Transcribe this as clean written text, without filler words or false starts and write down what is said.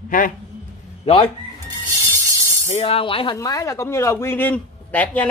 Ha. Rồi thì ngoại hình máy là cũng như là nguyên zin đẹp nha anh.